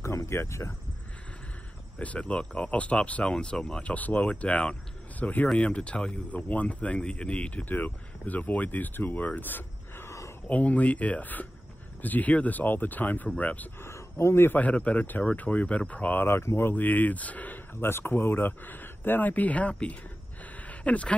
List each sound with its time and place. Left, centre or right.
0.3 s speech: left
2.0 s speech: left
3.8 s speech: left
7.6 s speech: left
10.0 s a sound: left
10.5 s speech: left
13.7 s speech: left
14.6 s speech: left
16.3 s speech: left
20.5 s a sound: left